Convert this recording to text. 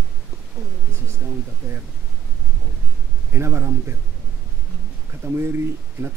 Gestão da terra. Enavara muteko. Khatamweri.